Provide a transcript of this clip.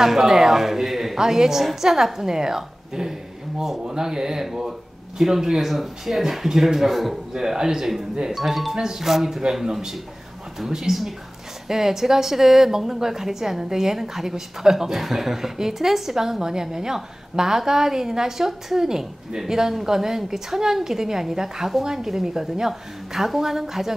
나쁜 애예요. 예. 아, 얘 진짜 나쁜 애예요. 네, 이거 뭐 워낙에 뭐 기름 중에서는 피해야 될 기름이라고 이제 알려져 있는데 사실 트랜스 지방이 들어가 있는 음식 어떤 것이 있습니까? 네, 제가 실은 먹는 걸 가리지 않는데 얘는 가리고 싶어요. 이 트랜스 지방은 뭐냐면요. 마가린이나 쇼트닝 이런 거는 그 천연 기름이 아니라 가공한 기름이거든요. 가공하는 과정.